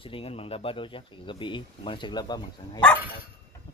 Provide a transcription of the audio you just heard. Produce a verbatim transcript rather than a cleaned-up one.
Silingan manglaba daw siya kay gabi eh. Kuman siya laba magsanghay.